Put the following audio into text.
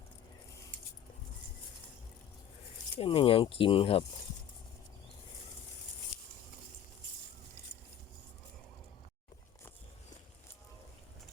จักแม่นหยังกินครับ